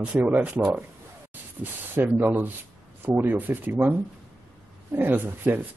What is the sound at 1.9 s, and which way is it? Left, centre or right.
Speech, right.